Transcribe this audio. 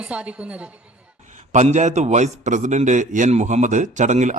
സാധിക്കുന്നത്. Panchayat vice president N Muhammad ചടങ്ങിൽ.